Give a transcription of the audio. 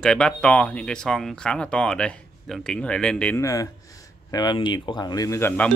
Cái bát to, những cái xoong khá là to ở đây, đường kính có thể lên đến, em nhìn có khoảng lên đến gần 30.